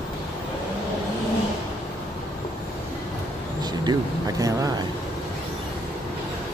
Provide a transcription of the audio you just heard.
She do. I can't lie.